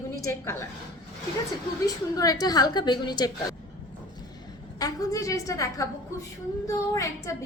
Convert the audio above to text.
বেগুনি type colour, ঠিক আছে? খুবই সুন্দর একটা হালকা বেগুনি টাইপ কালার। এখন যে ড্রেসটা দেখাবো খুব সুন্দর একটা।